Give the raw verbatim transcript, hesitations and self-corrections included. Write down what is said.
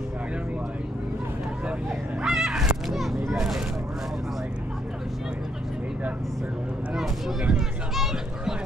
Maybe I just like made that circle.